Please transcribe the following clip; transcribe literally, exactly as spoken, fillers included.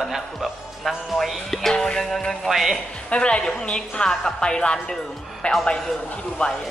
ตอนนี้คือแบบนั่งงอยงอยงอยงอย ไม่เป็นไรเดี๋ยวพรุ่งนี้พากลับไปร้านเดิมไปเอาใบเดิมที่ดูไว้